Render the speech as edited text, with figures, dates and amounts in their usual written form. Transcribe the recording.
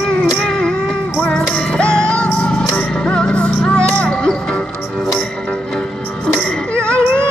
When past the strife.